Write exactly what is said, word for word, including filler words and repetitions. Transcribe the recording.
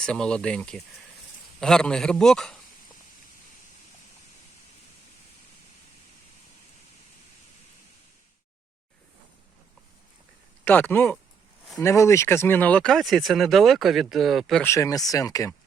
Молоденькі. Гарний грибок. Так, ну, невеличка зміна локації, це недалеко від е, першої місцинки.